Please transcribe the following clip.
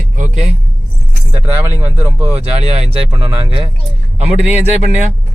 Okay, இந்த travelling வந்து ரொம்ப ஜாலியாக என்ஜாய் பண்ணோம் நாங்கள். அம்முட்டி, நீ என்ஜாய் பண்ணியா?